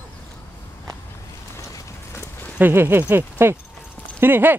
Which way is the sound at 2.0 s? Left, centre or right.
Left.